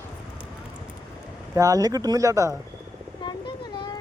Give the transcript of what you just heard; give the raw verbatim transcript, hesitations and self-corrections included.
രാളിനെ കിട്ടുന്നില്ല കേട്ടാ. രണ്ട്.